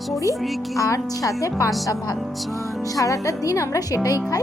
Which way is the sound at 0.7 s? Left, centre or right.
Left.